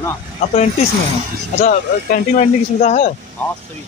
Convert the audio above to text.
Apprentice में है। अच्छा, कैंटीन वैंटीन की सुविधा है? हाँ, सभी।